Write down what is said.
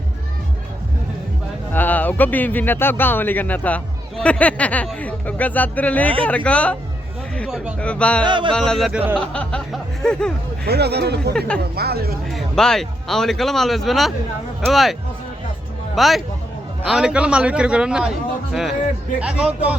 ওকে বিএনপির নেতা, ওকে আওয়ামী লীগের নেতা, ওকে ছাত্রলীগ আর গো বাংলা জাতীয় দল। ভাই, আওয়ামী লীগ করলে মাল বেচবে না? ও ভাই, ভাই, আওয়ামী লীগ করলে মাল বিক্রি করেন না? হ্যাঁ।